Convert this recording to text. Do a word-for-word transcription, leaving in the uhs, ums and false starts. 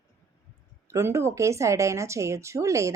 రెండు ఒకే సైడ్ అయినా చేయొచ్చు, లేదా.